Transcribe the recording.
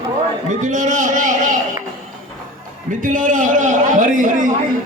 మిత్రులారా, మరి.